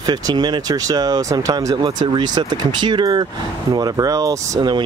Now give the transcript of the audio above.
15 minutes or so. Sometimes it lets it reset the computer and whatever else, and then when